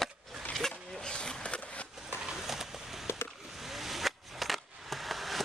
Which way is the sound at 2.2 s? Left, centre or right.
Centre.